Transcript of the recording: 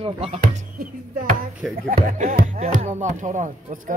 Unlocked. He's back. Okay, get back in. He hasn't unlocked. Hold on. Let's go.